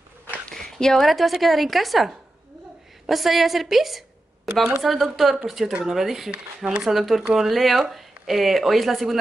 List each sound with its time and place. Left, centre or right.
0.5 s a sound: centre
1.0 s a woman's voice: centre
6.3 s speech: centre
6.8 s a woman's voice: centre